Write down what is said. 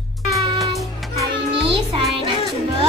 Hai, hari ni saya nak cuba.